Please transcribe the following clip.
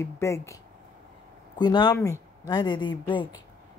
Beg Queen Naomi na dem dey beg.